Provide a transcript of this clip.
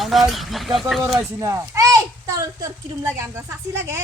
আমরা ভিক্ষা করবার আইছি না। এই তোর তোর কিরম লাগে? আমরা চাচি লাগে।